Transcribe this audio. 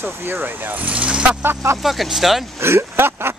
Sophia right now. I'm fucking stunned.